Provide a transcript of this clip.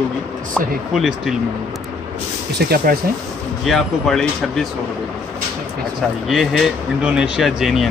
होगी। सही। Full steel में होगी। इसे क्या प्राइस है? ये आपको पड़ेगी 2600 रुपये की। अच्छा, ये है इंडोनेशिया जेनियन।